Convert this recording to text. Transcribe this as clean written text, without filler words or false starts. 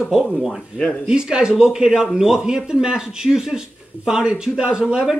A potent one. Yeah, it is. These guys are located out in Northampton, Massachusetts, founded in 2011.